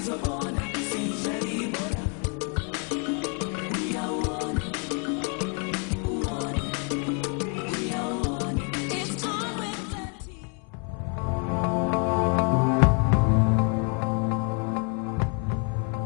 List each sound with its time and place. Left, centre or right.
0.0 s music: centre
11.4 s music: centre